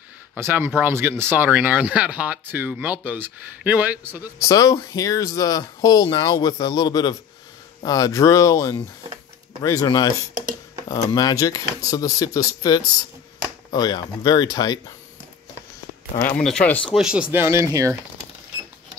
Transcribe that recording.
I was having problems getting the soldering iron that hot to melt those. Anyway, so here's the hole now with a little bit of drill and razor knife magic. So let's see if this fits. Oh yeah, very tight. All right, I'm going to try to squish this down in here.